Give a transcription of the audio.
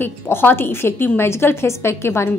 एक बहुत ही effective magical face pack के बारे में।